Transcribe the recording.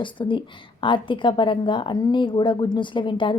వస్తుంది. ఆర్థిక పరంగా అన్నీ కూడా గుడ్ న్యూస్లే వింటారు.